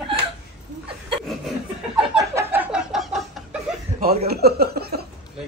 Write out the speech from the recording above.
और कर लो।